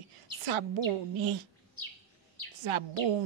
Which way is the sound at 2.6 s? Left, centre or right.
Right.